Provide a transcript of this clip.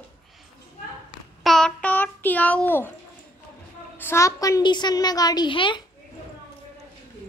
Tata Tiago साफ condition में गाड़ी है।